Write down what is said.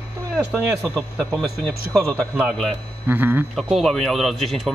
To wiesz, to nie są, to te pomysły nie przychodzą tak nagle. To Kuba by miał od razu 10 pomysłów.